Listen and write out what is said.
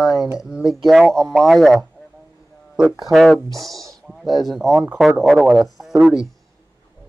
Miguel Amaya, the Cubs. That is an on-card auto out of 30.